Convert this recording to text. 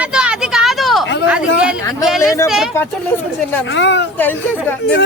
అది కాదు, అది గెలిస్తే పచ్చళ్ళు వేసుకుని తిన్నాను. దయచేసి.